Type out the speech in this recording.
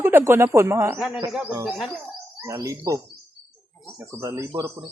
Dagko na po mga Nga libo. Nga sobra libo ra po ni.